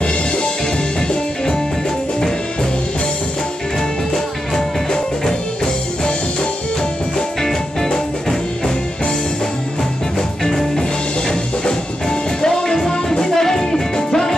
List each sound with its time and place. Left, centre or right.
7.9 s music: centre
10.4 s music: centre
11.2 s music: left